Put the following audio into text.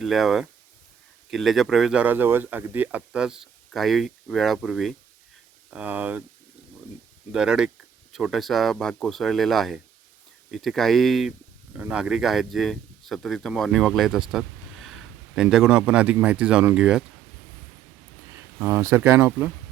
किल्ल्यावर, किल्ल्याच्या प्रवेशद्वाराजवळ अगदी आत्ताच काही वेळापूर्वी दरड एक छोटासा भाग कोसळलेला आहे. इथे काही नागरिक आहेत जे सतत इथं मॉर्निंग वॉकला येत असतात. त्यांच्याकडून आपण अधिक माहिती जाणून घेऊयात. सर, काय नाव आपलं?